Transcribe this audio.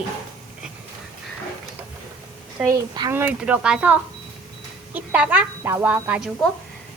저희 방을 들어가서 이따가 나와가지고.